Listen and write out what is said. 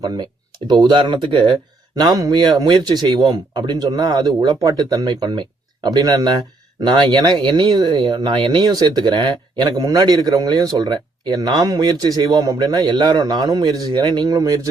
பன்மை. இப்போ உதாரணத்துக்கு நாம் முயற்சி செய்வோம் அப்படின்னு சொன்னா அது உளப்பாட்டு தன்மை பன்மை. அப்படின்னா என்ன? நான் என்னையும் சேர்த்துக்கிறேன், எனக்கு முன்னாடி இருக்கிறவங்களையும் சொல்றேன். நாம் முயற்சி செய்வோம் அப்படின்னா எல்லாரும், நானும் முயற்சி செய்யறேன், நீங்களும் முயற்சி.